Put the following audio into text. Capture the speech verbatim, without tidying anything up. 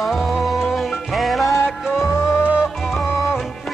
Long can I go on?